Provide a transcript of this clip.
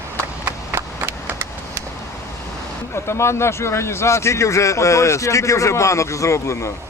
Отаман нашої організації. Скільки вже банок зроблено?